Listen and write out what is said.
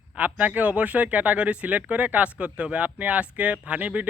আপনাকে অবশ্যই category select করে কাজ করতে হবে। আপনি আজকে ফানি ভিডিও।